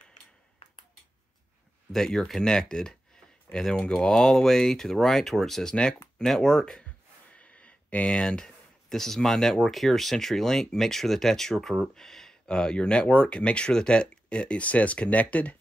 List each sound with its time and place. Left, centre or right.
1.9 s speech: centre
7.3 s speech: left